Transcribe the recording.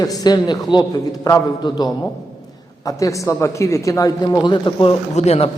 Сильних хлопів відправив додому, а тих слабаків, які навіть не могли такої води напити.